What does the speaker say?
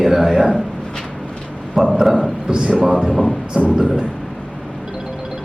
പത്ര ദൃശ്യമാധ്യമ സുഹൃത്തുക്കളെ.